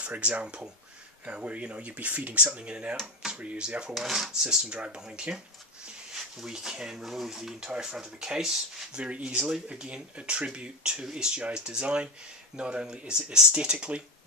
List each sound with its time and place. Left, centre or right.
0.0 s speech: right
3.9 s speech: centre
8.9 s speech: right